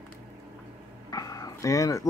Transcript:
And it